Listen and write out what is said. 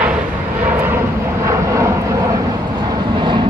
(no speech)